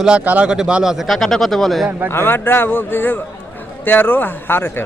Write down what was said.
Colour কটি ভালো আছে। কাকাটা কত বলে? আমারটা বলতেছে 13, 13.5।